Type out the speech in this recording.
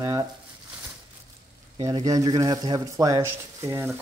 That. And again, you're going to have to have it flashed. And of